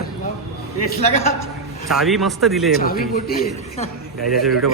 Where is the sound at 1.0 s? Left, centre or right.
Centre.